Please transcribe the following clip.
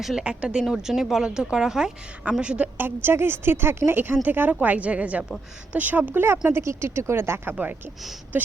আসলে একটা দিন ওর জন্যই বরাদ্দ করা হয়। আমরা শুধু এক জায়গায় স্থির থাকি না, এখান থেকে আরও কয়েক জায়গায় যাব। তো সবগুলো আপনাদেরকে একটু একটু করে দেখাবো আর কি। তো।